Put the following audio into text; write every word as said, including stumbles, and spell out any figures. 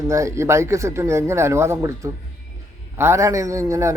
ഈ ബൈക്ക് സെറ്റിന് എങ്ങനെ അനുവാദം കൊടുത്തു? ആരാണ് ഇത് ഇങ്ങനെ?